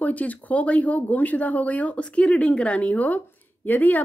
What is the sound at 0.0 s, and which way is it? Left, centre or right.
Speech, left.